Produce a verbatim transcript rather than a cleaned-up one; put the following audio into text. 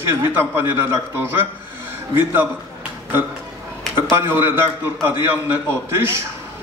Witam panie redaktorze, witam panią redaktor Ariannę Otyś.